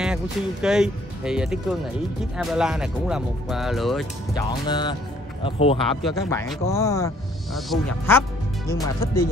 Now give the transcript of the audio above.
Của Suzuki thì Tiến Cương nghĩ chiếc Avella này cũng là một lựa chọn phù hợp cho các bạn có thu nhập thấp nhưng mà thích đi.